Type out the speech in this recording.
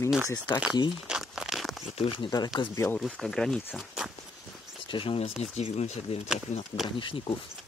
Minus jest taki, że tu już niedaleko jest białoruska granica. Szczerze mówiąc, nie zdziwiłbym się, gdybym trafił na pograniczników.